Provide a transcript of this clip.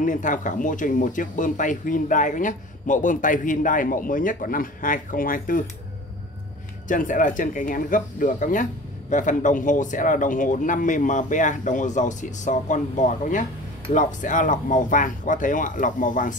Nên tham khảo mua cho mình một chiếc bơm tay Hyundai các nhé. Mẫu bơm tay Hyundai mẫu mới nhất của năm 2024. Chân sẽ là chân cái ngán gấp được các nhé. Về phần đồng hồ sẽ là đồng hồ 50 MB, đồng hồ dầu xịn sò con bò các nhé. Lọc sẽ là lọc màu vàng, các bác thấy không ạ? Lọc màu vàng.